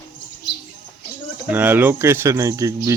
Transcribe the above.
ને આ લોકેશન કંઈક.